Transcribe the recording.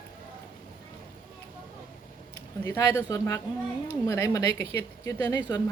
คนที่ท้ายแต่สวนผักเมื่อใดเมื่อใดก็เฮ็ดอยู่แต่ในสวน